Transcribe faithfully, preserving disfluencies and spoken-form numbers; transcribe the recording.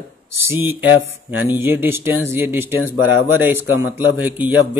C F, यानी ये distance ये डिस्टेंस बराबर है, इसका मतलब है कि एफ।